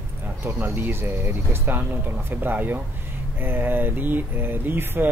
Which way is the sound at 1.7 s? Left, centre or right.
Right.